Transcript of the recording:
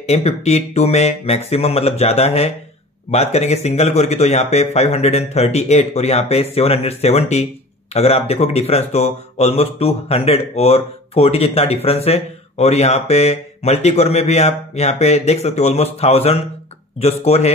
M52 में maximum मतलब ज्यादा है। बात करेंगे सिंगल कोर की तो यहाँ पे 538 और यहाँ पे 770। अगर आप देखोगे डिफरेंस तो ऑलमोस्ट 200 और 40 जितना डिफरेंस है। और यहाँ पे मल्टी कोर में भी आप यहाँ पे देख सकते हो ऑलमोस्ट 1000 जो स्कोर है।